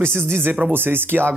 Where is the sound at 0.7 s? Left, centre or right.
Right.